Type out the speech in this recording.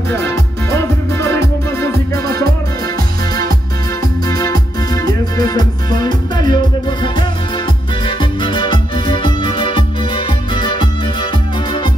Vamos a seguir con más ritmo, más música, más sabor. Y este es el Solitario de Oaxaca.